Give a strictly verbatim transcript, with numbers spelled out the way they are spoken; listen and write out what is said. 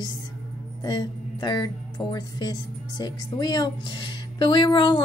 The third, fourth, fifth, sixth wheel. But we were all